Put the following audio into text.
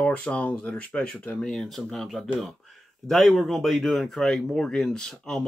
Are songs that are special to me, and sometimes I do them. Today we're going to be doing Craig Morgan's On